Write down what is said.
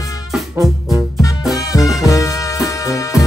(no speech)